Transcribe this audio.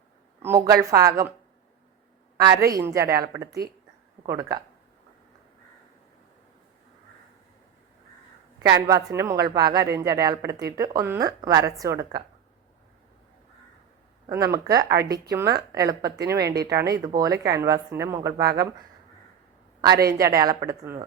മുകൾ ഭാഗം 1/2 ഇഞ്ച് അടയാളപ്പെടുത്തി കൊടുക്കുക. ക്യാൻവാസിന്റെ മുകൾ ഭാഗം 1/2 ഇഞ്ച് അടയാളപ്പെടുത്തിയിട്ട് ഒന്ന് വരച്ചു കൊടുക്കുക. നമുക്ക് അടിക്കുമ്പോൾ എളുപ്പത്തിന് വേണ്ടിയിട്ടാണ് ഇതുപോലെ ക്യാൻവാസിന്റെ മുകൾ ഭാഗം 1/2 ഇഞ്ച് അടയാളപ്പെടുത്തുന്നത്.